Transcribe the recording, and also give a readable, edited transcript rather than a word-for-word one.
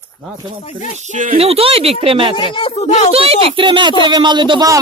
На, це вам Не у той бік 3 метри. Не у той бік 3 метри ви мали добавити.